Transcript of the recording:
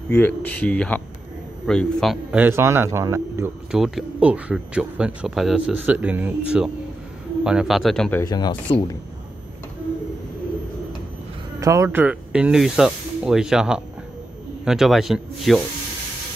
月7号，瑞芳，双南9点29分，所拍的是4005次哦。欢迎发浙江北线号树林，超值银绿色微笑号，用900星9。